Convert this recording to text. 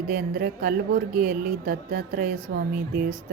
ಇದೆ ಅಂದರೆ ಕಲಬುರ್ಗಿಯಲ್ಲಿ ದತ್ತಾತ್ರೇಯ ಸ್ವಾಮಿ ದೇವಸ್ಥಾನ.